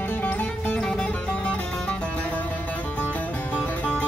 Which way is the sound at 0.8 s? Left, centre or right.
Centre.